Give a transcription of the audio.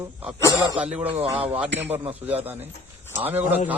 ఆ పిల్లల తల్లి కూడా ఆ వార్డు నెంబర్ ఉన్న సుజాత అని ఆమె కూడా.